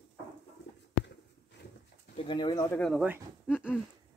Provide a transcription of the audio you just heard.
Pegando ali não, pegando não, vai?